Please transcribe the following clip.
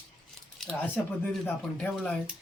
तर अशा पद्धतीत आपण ठेवला आहे.